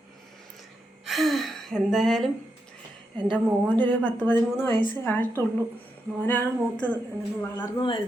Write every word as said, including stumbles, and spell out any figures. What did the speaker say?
എന്തായാലും എന്റെ മോനൊരു പത്ത് പതിമൂന്ന് വയസ്സേ ആയിട്ടുള്ളൂ. മോനാണ് മൂത്തത്. അങ്ങനെ വളർന്നു.